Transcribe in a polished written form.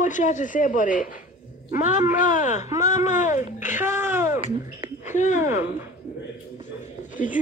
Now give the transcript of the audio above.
What you have to say about it? Mama, Mama, come, come. Did you?